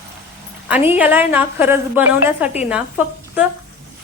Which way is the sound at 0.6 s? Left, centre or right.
Centre.